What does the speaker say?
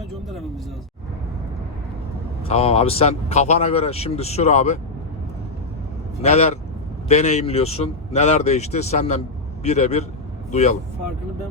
Önce onu denememiz lazım. Tamam abi, sen kafana göre şimdi sür abi. Neler deneyimliyorsun, neler değişti senden birebir duyalım. Farkını ben